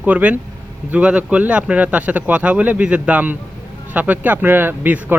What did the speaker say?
করবেন। যোগাযোগ করলে আপনারা তার সাথে কথা বলে বীজের দাম সাপেক্ষে আপনারা বীজ।